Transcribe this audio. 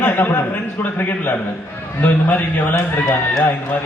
என்ன பண்ணுவீங்க? ஃப்ரெண்ட்ஸ் கூட கிரிக்கெட் விளையாடுவேன். இந்த மாதிரி இங்க விளையாண்டு இருக்காங்க இல்லையா, இந்த மாதிரி.